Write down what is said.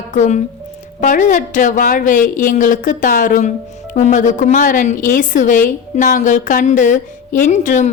பழுதற்ற வாழ்வை எங்களுக்கு தாரும். உமது குமாரன் இயேசுவை நாங்கள் கண்டு என்றும்.